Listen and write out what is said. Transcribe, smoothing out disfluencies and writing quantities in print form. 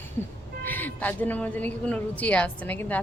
তার জন্য মনে হচ্ছে কি কোনো রুচি আসছে না, কিন্তু।